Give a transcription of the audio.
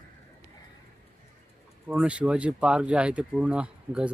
पूर्ण शिवाजी पार्क जे आहे ते पूर्ण.